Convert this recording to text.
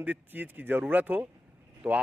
चीज़ की ज़रूरत हो तो आप।